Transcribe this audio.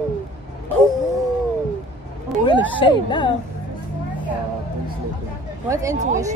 We're in the shade now. What's intuition?